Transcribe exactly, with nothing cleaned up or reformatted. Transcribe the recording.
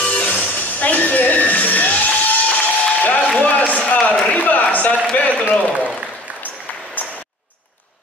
Thank you. That was Arriba San Pedro.